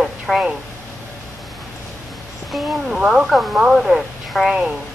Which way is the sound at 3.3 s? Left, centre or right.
Centre.